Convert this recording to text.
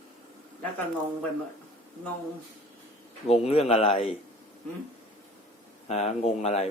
แล้วก็งงไปหมดงง งงเรื่องอะไร อืม ฮะงงอะไร